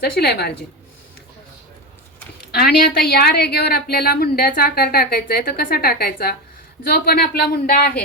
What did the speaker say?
शिलाई मार्जिन. आणि आता या रेघेवर आपल्याला मुंड्याचा आकार टाकायचा आहे, तर कसा टाकायचा? जो पण आपला मुंडा आहे.